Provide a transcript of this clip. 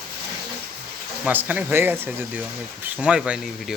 মাসখানেক হয়ে গেছে, যদিও আমি সময় পাইনি ভিডিও।